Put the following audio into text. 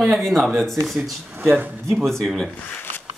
Моя війна, блядь, ці всі 5 діб оці, блядь.